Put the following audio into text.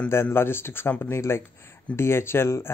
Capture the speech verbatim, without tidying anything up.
And then logistics company like D H L.